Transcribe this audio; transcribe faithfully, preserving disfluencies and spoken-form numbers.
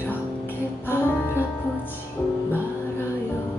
그렇게 바라보지 말아요.